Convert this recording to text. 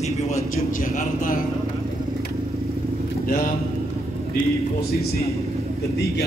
Istimewa Yogyakarta, dan di posisi ketiga.